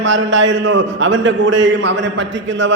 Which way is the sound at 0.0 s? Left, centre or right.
Right.